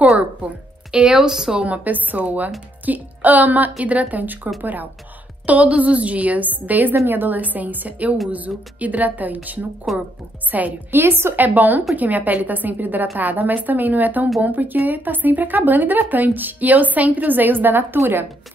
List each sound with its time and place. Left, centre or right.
1.1 s speech: centre
1.6 s a woman's voice: right
9.9 s a woman's voice: centre
10.5 s a woman's voice: right
10.9 s speech: right
11.4 s a woman's voice: right